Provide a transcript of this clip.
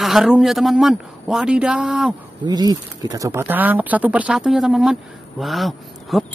Karun ya teman-teman. Wadidaw. Widih, kita coba tangkap satu persatu ya teman-teman. Wow. Hup.